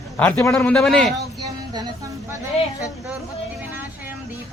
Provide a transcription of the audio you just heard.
ಆರತಿ ಮಾಡೋರು ಮುಂದೆ ಬನ್ನಿ. ಆರೋಗ್ಯಂ ಧನ ಸಂಪದಂ ಶತ್ರುರ್ಬುದ್ಧಿ ವಿನಾಶಯಂ ದೀಪ.